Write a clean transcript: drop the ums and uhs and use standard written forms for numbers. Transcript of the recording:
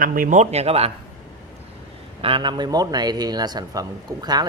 A51 nha các bạn. A51 này thì là sản phẩm cũng khá là.